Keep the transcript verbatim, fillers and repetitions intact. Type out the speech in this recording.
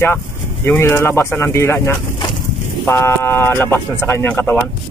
Siya, yung nilalabasan ng dila niya palabas dun sa kanyang katawan.